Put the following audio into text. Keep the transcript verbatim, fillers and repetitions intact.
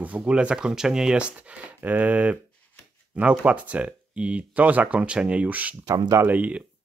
W ogóle zakończenie jest na okładce i to zakończenie już tam dalej.